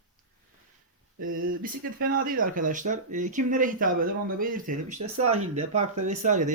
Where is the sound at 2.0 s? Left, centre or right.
Right.